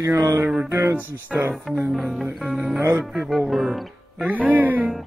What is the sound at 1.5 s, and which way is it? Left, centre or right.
Speech, centre.